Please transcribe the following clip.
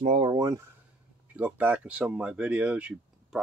Smaller one. If you look back in some of my videos, you